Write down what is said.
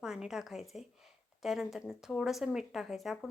पाणी टाकायचं आहे. त्यानंतर थोडंसं मीठ टाकायचं. आपण.